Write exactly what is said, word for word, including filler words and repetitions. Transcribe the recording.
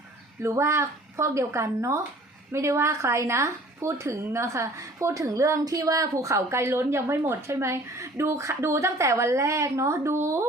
หรือว่าพวกเดียวกันเนาะไม่ได้ว่าใครนะ พูดถึงนะคะ พูดถึงเรื่องที่ว่าภูเขาไกลล้นยังไม่หมดใช่ไหมดูดูตั้งแต่วันแรกเนาะดู